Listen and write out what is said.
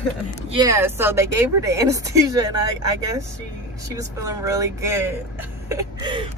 Yeah, so they gave her the anesthesia, and I guess she was feeling really good.